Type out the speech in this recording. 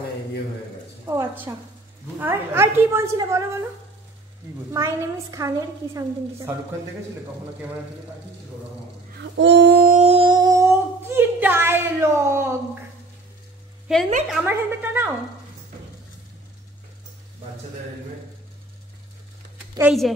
ইয়ে হয়ে গেছে। ও আচ্ছা, আর আর কি বলছিলে বলো বলো। My name is খানের কি সামথিং কিছু। শাহরুখ খান দেখেছিলে কখনো ক্যামেরা থেকে তাকিয়েছিল ওরকম? ও কি ডায়লগ। হেলমেট, আমার হেলমেটটা নাও। বাচ্চাদের হেলমেট। এই যে।